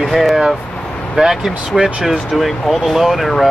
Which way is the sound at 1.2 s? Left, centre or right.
Right.